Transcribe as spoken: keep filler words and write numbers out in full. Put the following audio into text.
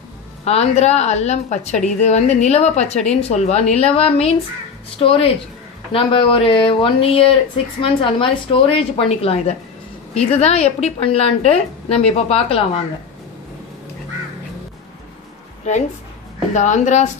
ஆந்திரா அல்லம் பச்சடி. இது வந்து நிலவ பச்சடின்னு சொல்வா. நிலவ மீன்ஸ் ஸ்டோரேஜ். நம்ம ஒரு one year six months அந்த மாதிரி ஸ்டோரேஜ் பண்ணிக்கலாம் இதை. இதுதான் எப்படி பண்ணலான்ட்டு நம்ம இப்போ பார்க்கலாம் வாங்க. ஃப்ரெண்ட்ஸ், இந்த ஆந்திரா.